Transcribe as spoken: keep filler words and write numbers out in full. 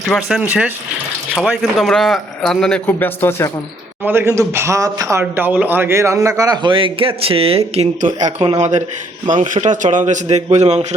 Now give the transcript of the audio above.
Percent শেষ। সবাই কিন্তু আমরা রান্না নিয়ে খুব ব্যস্ত আছি এখন। আমাদের কিন্তু ভাত আর ডাউল আগে রান্না করা হয়ে গেছে, কিন্তু এখন আমাদের মাংসটা চড়ানো রয়েছে। দেখবো যে মাংসটা।